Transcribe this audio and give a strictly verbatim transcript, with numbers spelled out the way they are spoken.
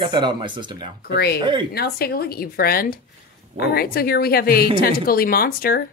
Got that out of my system now. Great. Hey. Now let's take a look at you, friend. Whoa. All right, so here we have a tentacly monster.